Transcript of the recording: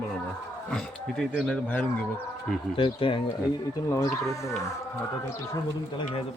बरोबर. इथे इथे नाही तर बाहेरून घे बघ. ते इथून लावायचा प्रयत्न कर. आता त्या त्रिशूळमधून त्याला घ्यायचा.